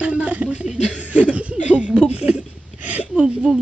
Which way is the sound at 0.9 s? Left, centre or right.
Right.